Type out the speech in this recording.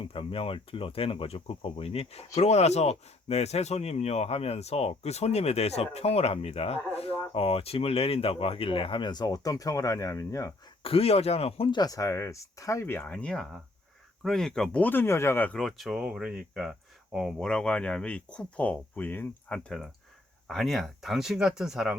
변명을 둘러대는 거죠, 쿠퍼 부인이. 그러고 나서 네, 새 손님요 하면서 그 손님에 대해서 평을 합니다. 짐을 내린다고 하길래 하면서 어떤 평을 하냐면요. 그 여자는 혼자 살 타입이 아니야. 그러니까 모든 여자가 그렇죠. 그러니까 뭐라고 하냐면 이 쿠퍼 부인한테는 아니야. 당신 같은 사람은